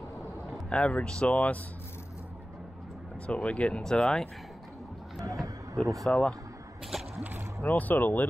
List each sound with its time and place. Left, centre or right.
0.7 s speech: centre
3.3 s speech: centre
3.8 s speech: centre
5.2 s a sound: right
6.1 s speech: centre
6.9 s a sound: centre
7.6 s speech: left